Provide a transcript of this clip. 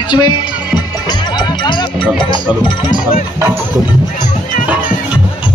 Hello hello.